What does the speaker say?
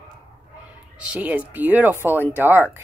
She is beautiful and dark.